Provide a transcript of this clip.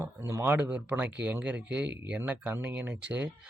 இந்த மாடு விற்பனைக்கு எங்கே இருக்குது, என்ன கண்ணு இணைச்சு,